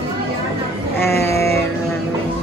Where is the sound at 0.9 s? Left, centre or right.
Centre.